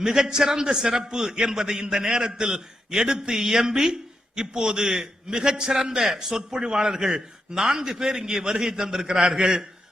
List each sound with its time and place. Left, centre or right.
0.0 s a man's voice: right